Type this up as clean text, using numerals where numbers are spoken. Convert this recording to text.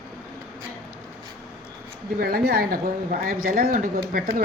ഇത് വിളഞ്ഞതായിട്ടോ, ചിലതുണ്ട് പെട്ടെന്ന്.